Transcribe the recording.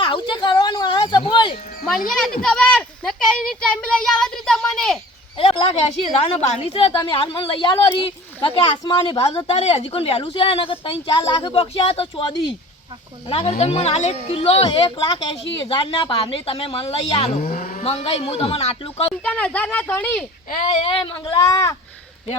આવું છે કરવાનું આવે છે, બોલ. મને નથી ખબર, નકે એની ટાઈમ લઈ આવત રીતે મને. એટલે 1,80,000 નો ભાવની છે, તમે હાલ મને લઈ આલો રી, બાકી આસમાની ભાવ જતા રે. હજી કોણ વહેલું છે ને કે 3-4 લાખ પક્ષ તો ચોદી. એના કરતા તમે મને હાલ 1 કિલો 1,80,000 ના ભાવની તમે મને લઈ આલો મંગાઈ, હું તમને આટલું કહું. 55,000 ના ધણી. એ એ મંગલા.